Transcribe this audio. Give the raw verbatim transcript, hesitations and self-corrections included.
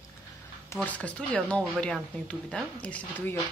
Творческая студия, новый вариант на ютубе, да? Если вот вы ее